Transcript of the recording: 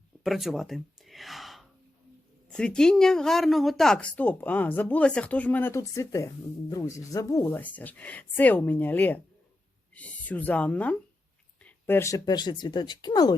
Працювати. Цвітіння гарного. Так, стоп. А, забулася, хто ж в мене тут цвіте, друзі, забулася ж. Це у мене Ле Сюзанна. Перші цвіточки.